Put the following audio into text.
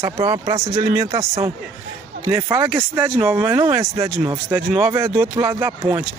É uma praça de alimentação, né? Fala que é Cidade Nova, mas não é Cidade Nova. Cidade Nova é do outro lado da ponte.